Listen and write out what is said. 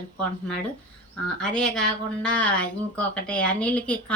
కలుపుకుంటున్నాడు. అదే కాకుండా ఇంకొకటి అనిల్కి.